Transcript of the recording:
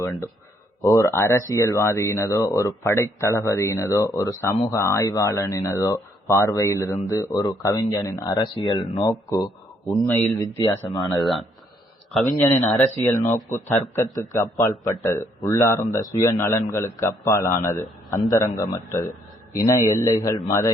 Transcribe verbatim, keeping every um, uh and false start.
வேண்டும். ஓர் அரசியல்வாதியினதோ, ஒரு படைத்தளபதியினதோ, ஒரு சமூக ஆய்வாளனினதோ பார்வையிலிருந்து ஒரு கவிஞனின் அரசியல் நோக்கு உண்மையில் வித்தியாசமானதுதான். கவிஞனின் அரசியல் நோக்கு தர்க்கத்துக்கு அப்பாற்பட்டது, உள்ளார்ந்த சுயநலன்களுக்கு அப்பாலானது, அந்தரங்கமற்றது. இன எல்லைகள், மத